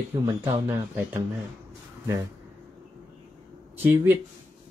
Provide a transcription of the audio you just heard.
หื้อมันก้าวหน้าไปตังหน้านะ ชีวิต